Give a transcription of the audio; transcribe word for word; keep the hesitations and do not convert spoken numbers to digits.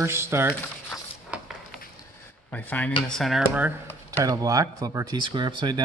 First start by finding the center of our title block, flip our T-square upside down.